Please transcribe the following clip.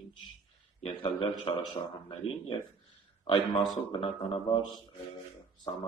ինչ ենթադրյալ չարաշահումներին, եւ այդ մասով բնականաբար։